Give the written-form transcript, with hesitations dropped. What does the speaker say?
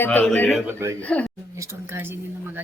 ಬೆಳಗ್ಗೆ. ಎಷ್ಟೊಂದು ಕಾಳಜಿಯಿಂದ ಮಗ.